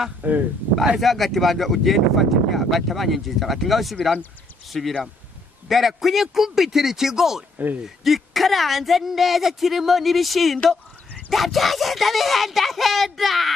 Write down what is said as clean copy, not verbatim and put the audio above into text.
Bahise bagati banza ugende ufata imyaka, bahita banyinjiza bati ngaho subiramo, subiramo. Dore kuyikubitira ikigori gikaranze neza kirimo n'ibishindo, ndabyagenda bihendahenda.